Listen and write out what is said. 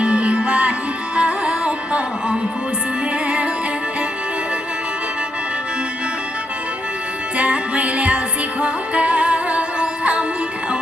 หวานข้าวพองผู้สุแนว จัดไว้แล้วสิขอกล่าวคำถ